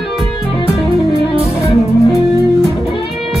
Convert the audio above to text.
(no speech)